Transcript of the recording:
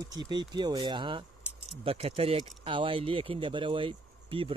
تیپەی پێوەیە ها بە کەتەرێک ئاوای لەکەین لەبەرەوەی.